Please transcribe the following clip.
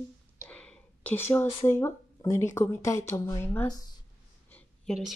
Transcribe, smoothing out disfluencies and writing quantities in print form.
化粧水を塗り込みたいと思います。よろし